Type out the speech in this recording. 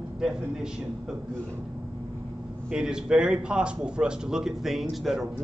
Definition of good. It is very possible for us to look at things that are